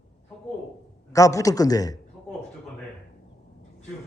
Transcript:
석고가 붙을 건데. 석고가 붙을 건데 지금.